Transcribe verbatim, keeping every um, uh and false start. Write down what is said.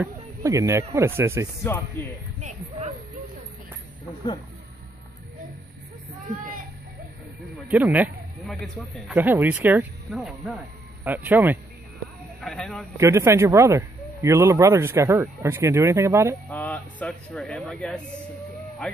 Look at Nick. What a sissy. Suck it. Nick, stop videotaping. Get him, Nick. This is my good sweatpants. Go ahead. What are you scared? No, I'm not. Uh, show me. I, I don't Go defend your brother. Your little brother just got hurt. Aren't you going to do anything about it? Uh, sucks for him, I guess. I